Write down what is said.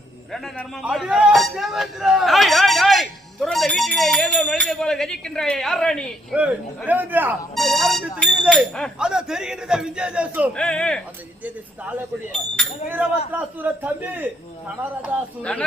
ரண தர்மம். அடே தேவேந்திரா! டேய், டேய், டேய்! துறந்த வீட்டிலே ஏதோ நுழைந்தது போல கஜிக்கின்றாயே, யார் ராணி? ஏய், தேவேந்திரா, நான் யார் என்று தெரியவில்லை. அதான் தெரிகின்றது விஜய தேசம். ஏய், ஏய். அந்த விஜய தேசத்தை ஆளக்கூடிய வீரபத்ராசுர தம்பி தனரதாசுர.